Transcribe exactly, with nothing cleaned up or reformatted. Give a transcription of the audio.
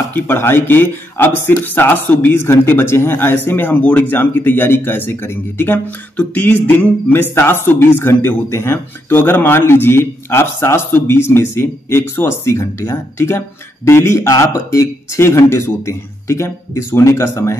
आपकी पढ़ाई के अब सिर्फ सात सौ बीस घंटे बचे हैं, ऐसे में हम बोर्ड एग्जाम की तैयारी कैसे करेंगे। ठीक है, तो तीस दिन में सात सौ बीस घंटे होते हैं, तो अगर मान लीजिए आप सात सौ बीस में से एक सौ अस्सी घंटे हैं, ठीक है, डेली आप एक छह घंटे सोते हैं, ठीक है, ये सोने का समय है।